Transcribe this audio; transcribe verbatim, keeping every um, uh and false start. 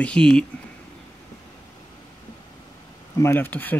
The heat. I might have to fish.